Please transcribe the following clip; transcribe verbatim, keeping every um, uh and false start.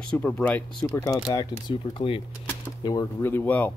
Super bright, super compact, and super clean. They work really well.